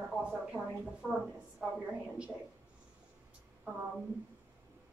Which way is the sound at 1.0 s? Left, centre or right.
Right.